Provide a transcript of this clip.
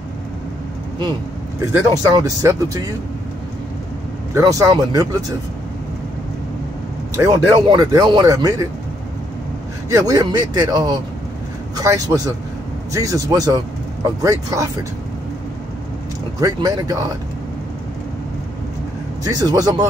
Is that don't sound deceptive to you? They don't sound manipulative? They don't want to admit it. Yeah, we admit that Jesus was a great prophet, a great man of God. Jesus was a